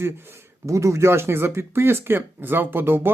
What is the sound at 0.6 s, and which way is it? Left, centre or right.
Speech, right.